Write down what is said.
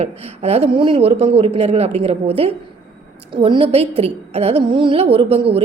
அதாவது மூணில் ஒரு பங்கு உறுப்பினர்கள் அப்படிங்கிற போது 1/3, அதாவது மூணில் ஒரு பங்கு.